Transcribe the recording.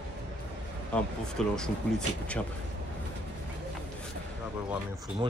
Am poftă la o șunculiță cu ceapă. Da, bă, oameni frumoși.